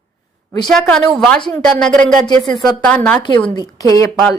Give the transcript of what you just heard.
విశాఖను వాషింగ్టన్ నగరంగా చేసే సత్తా నాకే ఉంది. KA Paul.